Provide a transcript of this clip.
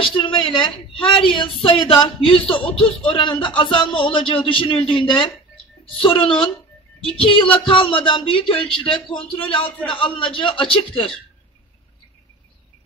Araştırma ile her yıl sayıda %30 oranında azalma olacağı düşünüldüğünde sorunun 2 yıla kalmadan büyük ölçüde kontrol altına alınacağı açıktır.